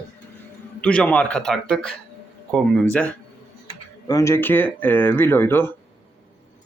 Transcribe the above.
Duca marka taktık kombimize. Önceki Vilo'ydu.